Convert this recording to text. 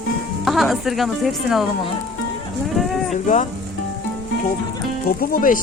Aha, ısırgan otu. Hepsini alalım onu. Isırgan. Topu mu 5?